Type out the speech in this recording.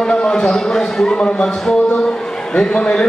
మనం చదువుకునే స్కూల్ మనం మర్చిపోవద్దు. మీకు మొన్న.